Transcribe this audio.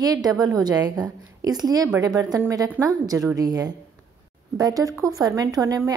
ये डबल हो जाएगा, इसलिए बड़े बर्तन में रखना ज़रूरी है। बैटर को फर्मेंट होने में